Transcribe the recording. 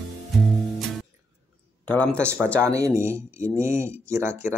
Dalam tes bacaan ini kira-kira.